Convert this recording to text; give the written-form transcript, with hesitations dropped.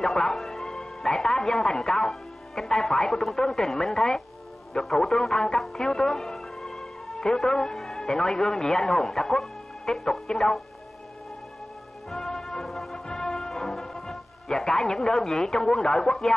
Độc lập, Đại tá Văn Thành Cao, cánh tay phải của Trung tướng Trình Minh Thế, được Thủ tướng thăng cấp thiếu tướng. Thiếu tướng sẽ noi gương vị anh hùng đã khuất, tiếp tục chiến đấu. Và cả những đơn vị trong quân đội quốc gia.